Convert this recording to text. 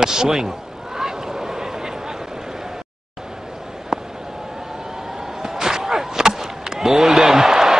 A swing. Bowled him.